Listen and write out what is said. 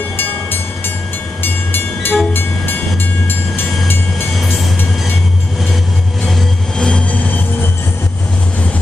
(no speech)